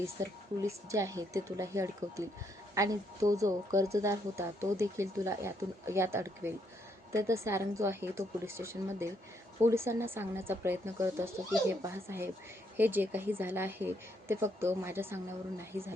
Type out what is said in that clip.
तर पोलीस जे आहेत ते तुलाही अडकवतील आणि तो जो कर्जदार होता तो देखील तुला यात अडकवेल. तर सारंग जो आहे तो पोलीस स्टेशनमध्ये पोलिसांना सांगण्याचा प्रयत्न करत असतो की हे पहा साहेब, हे जे काही झालं आहे ते फक्त माझ्या सांगण्यावरून नाही झालं.